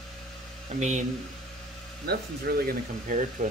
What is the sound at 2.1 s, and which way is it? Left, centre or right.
Speech, right.